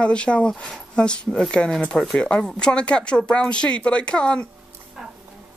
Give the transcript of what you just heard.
Out of the shower. That's again inappropriate. I'm trying to capture a brown sheep, but I can't.